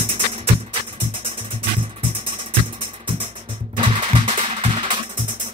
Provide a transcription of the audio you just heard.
(no speech)